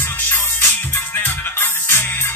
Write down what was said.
Took short sleeve, it is now that I understand.